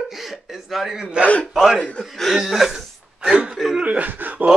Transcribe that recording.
It's not even that funny. It's just stupid.